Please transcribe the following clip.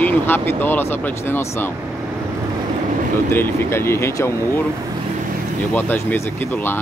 Rapidola, só pra te ter noção. Meu trailer fica ali rente ao muro. Eu boto as mesas aqui do lado.